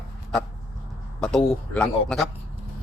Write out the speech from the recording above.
ตัด ประตูหลังออกนะครับ